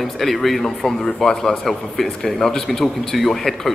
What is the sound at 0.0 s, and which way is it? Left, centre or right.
A man's voice, centre.